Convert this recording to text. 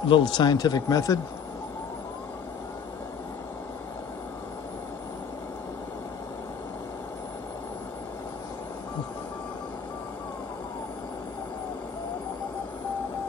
A little scientific method.